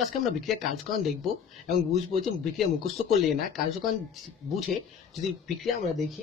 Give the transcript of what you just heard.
আজকে আমরা বিক্রিয়ার কার্যকারণ দেখব এবং বুঝবো যে বিক্রিয়া মুখস্থ করলে না, কার্যকারণ বুঝে যদি বিক্রিয়া আমরা দেখি।